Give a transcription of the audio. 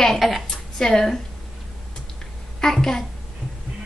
Okay. So, all right, go ahead.